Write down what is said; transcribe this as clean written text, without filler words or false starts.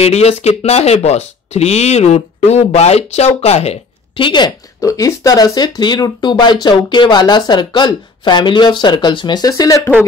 Radius कितना है boss, 3√2 bye चौका है, ठीक है। तो इस तरह से 3√2 बाय चौके वाला circle family of circles में से सिलेक्ट हो।